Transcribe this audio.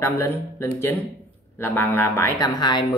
109 là bằng là 720.